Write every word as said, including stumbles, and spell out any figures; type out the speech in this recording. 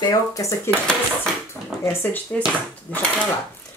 Papel, porque essa aqui é de tecido. Essa é de tecido, deixa pra lá.